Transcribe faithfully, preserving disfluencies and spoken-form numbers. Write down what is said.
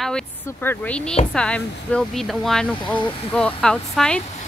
Now it's super raining, so I will be the one who will go outside.